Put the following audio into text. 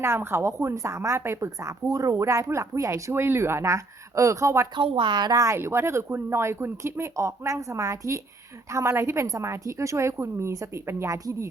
นำค่ะว่าคุณสามารถไปปรึกษาผู้รู้ได้ผู้หลักผู้ใหญ่ช่วยเหลือนะ เออเข้าวัดเข้าวาได้ หรือว่าถ้าเกิดคุณนอยคุณคิดไม่ออกนั่งสมาธิทำอะไรที่เป็นสมาธิก็ช่วยให้คุณมีสติปัญญาที่ดี